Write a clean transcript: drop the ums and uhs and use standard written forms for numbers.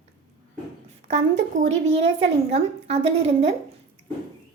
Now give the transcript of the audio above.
கந்துக்கூரி வீரேசலிங்கம். அதிலிருந்து.